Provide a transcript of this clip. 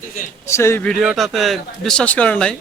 সেই ভিডিওটাতে বিশ্বাস করেন নাই।